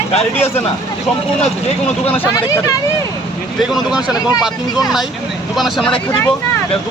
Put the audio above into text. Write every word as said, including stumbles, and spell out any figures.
গাড়িটি আছে না, সম্পূর্ণ যে কোনো দোকানের সামনে রেখে দেয়, যে কোনো দোকানের সামনে, কোনো পার্কিং জোন নাই, দোকানের সামনে রেখে দিব।